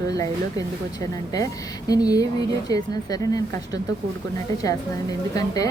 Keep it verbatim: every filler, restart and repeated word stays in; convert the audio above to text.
లైవ్లోకి ఎందుకు వచ్చానంటే, నేను ఏ వీడియో చేసినా సరే నేను కష్టంతో కూడుకున్నట్టే చేస్తున్నాను. ఎందుకంటే.